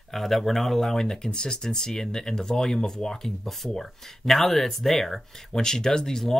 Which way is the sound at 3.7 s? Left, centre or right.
Centre.